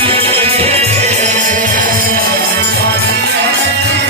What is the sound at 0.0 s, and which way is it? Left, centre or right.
Music, right.